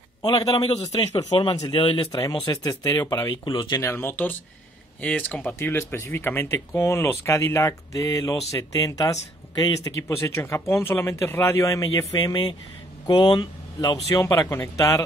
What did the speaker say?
Hola, ¿qué tal amigos de Strange Performance? El día de hoy les traemos este estéreo para vehículos General Motors. Es compatible específicamente con los Cadillac de los 70s. Ok, este equipo es hecho en Japón, solamente es radio AM y FM con la opción para conectar.